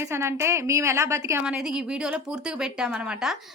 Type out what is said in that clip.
అంటే మేము ఎలా బతికామనేది ఈ వీడియోలో పూర్తిగా పెట్టామన్నమాట.